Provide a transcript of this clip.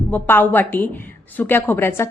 व पाव वाटी सुक्या खोबऱ्याचा.